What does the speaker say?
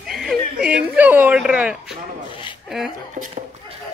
எங்க ஓடுற?